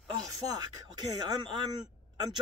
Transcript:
Oh fuck. Okay, I'm